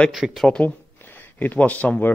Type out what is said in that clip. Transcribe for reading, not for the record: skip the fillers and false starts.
Electric throttle, it was somewhere.